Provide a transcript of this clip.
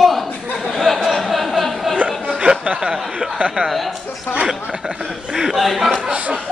Like.